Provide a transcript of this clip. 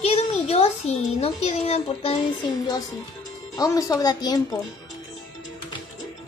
Quiero mi Yoshi, no quiero ir a portal sin Yoshi. Aún me sobra tiempo.